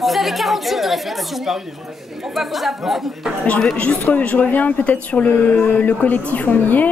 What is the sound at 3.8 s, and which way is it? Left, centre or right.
Speech, left.